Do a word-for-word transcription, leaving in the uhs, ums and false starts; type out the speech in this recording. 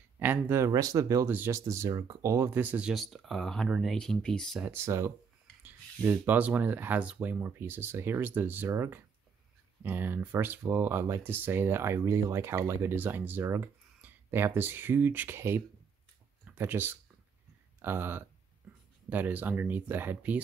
And the rest of the build is just the Zurg. All of this is just a hundred eighteen piece set, so the Buzz one has way more pieces. So here's the Zurg. And first of all, I'd like to say that I really like how LEGO designed Zurg. They have this huge cape that just, uh, that is underneath the headpiece.